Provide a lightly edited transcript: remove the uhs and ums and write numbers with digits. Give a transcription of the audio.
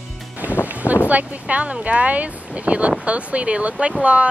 Looks like we found them, guys. If you look closely, they look like logs.